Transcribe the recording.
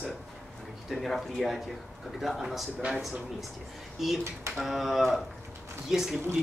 На каких-то мероприятиях, когда она собирается вместе. И если будет